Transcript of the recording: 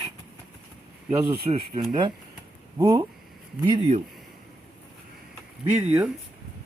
Yazısı üstünde. Bu bir yıl. Bir yıl.